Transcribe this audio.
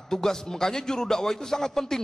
Tugas makanya juru dakwah itu sangat penting.